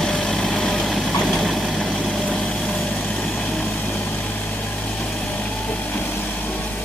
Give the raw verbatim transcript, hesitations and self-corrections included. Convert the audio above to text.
(no speech)